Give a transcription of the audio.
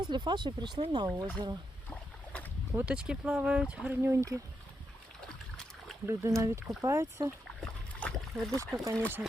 З Ліфаші прийшли на озеро. Уточки плавають гарнюнькі. Люди навіть купаються. Водичка, звісно,